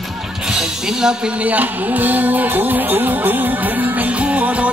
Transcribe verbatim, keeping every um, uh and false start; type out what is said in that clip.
เป็นศิลปินเลี้ยงดู อูอูอูเพิ่นเป็นผู้โด